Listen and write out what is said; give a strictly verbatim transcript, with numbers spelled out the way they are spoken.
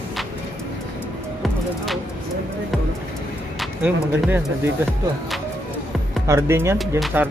Ayun, maganda yan. Adidas to. Harden yan. James Harden.